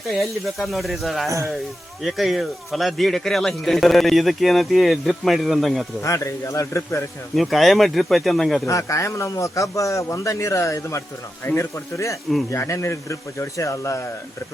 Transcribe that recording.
ಎಲ್ಲಿ ಬೇಕಾದ್ ನೋಡ್ರಿ, ಇದು ಏಕ ಈ ಹೊಲ 1.5 ಎಕರೆ ಎಲ್ಲ ಹಿಂಗ. ಇದಕ್ಕೆ ಏನೈತಿ, ಡ್ರಿಪ್ ಮಾಡಿರಿ ಅಂದಂಗ ಆತ್ರಿ ಅದು. ಹಾನ್ರಿ, ಈಗೆಲ್ಲ ಡ್ರಿಪ್. ನೀವು ಕಾಯಮ ಡ್ರಿಪ್ ಐತಿ ಅಂದಂಗ ಆತ್ರಿ. ಹಾ, ಕಾಯಂ ನಮ್ಮ ಕಬ್ಬ ಒಂದ ನೀರ ಇದು ಮಾಡ್ತೀವ್ರಿ ನಾವು. ಐ ನೀರ್ ಕೊಡ್ತೀವ್ರಿ, ಎರಡನೇ ನೀರ್ ಡ್ರಿಪ್ ಜೋಡಿಸಿ ಎಲ್ಲ ಡ್ರಿಪ್.